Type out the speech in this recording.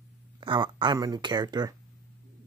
I'm a new character.